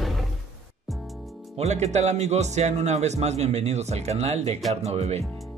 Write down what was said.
Hola, ¿qué tal amigos? Sean una vez más bienvenidos al canal de Carno Bebé.